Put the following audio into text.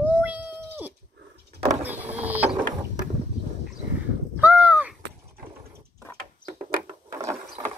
Ui. Ah.